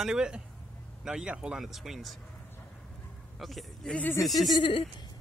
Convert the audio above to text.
Onto it? No, you gotta hold on to the swings. Okay.